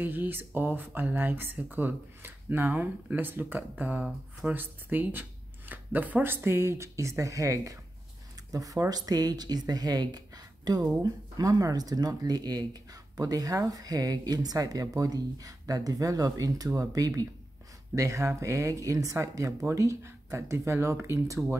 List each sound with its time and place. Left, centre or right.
0.0 s speech: right